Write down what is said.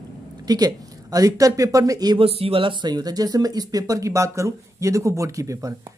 ठीक है, अधिकतर पेपर में ए व सी वाला सही होता है। जैसे मैं इस पेपर की बात करूं, ये देखो बोर्ड की पेपर।